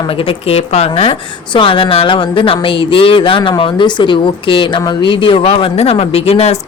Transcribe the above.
நம்மக்கிட்ட கேட்பாங்க. ஸோ அதனால் வந்து நம்ம இதே தான் நம்ம வந்து சரி ஓகே நம்ம வீடியோவாக வந்து நம்ம பிகினர்ஸ்.